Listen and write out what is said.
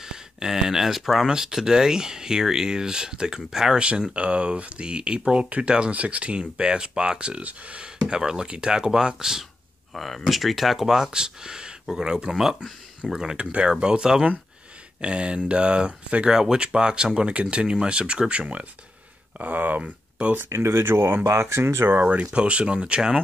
And as promised today, here is the comparison of the April 2016 Bass boxes. Have our Lucky Tackle box, our Mystery Tackle box. We're going to open them up. We're going to compare both of them and figure out which box I'm going to continue my subscription with. Both individual unboxings are already posted on the channel.